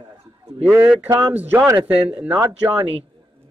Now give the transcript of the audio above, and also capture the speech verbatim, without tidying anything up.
Here comes Jonathan, not Johnny.